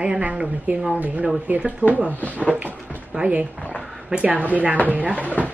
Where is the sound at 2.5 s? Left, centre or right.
Right.